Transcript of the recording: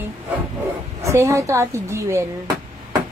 Say hi to Ate Jewel.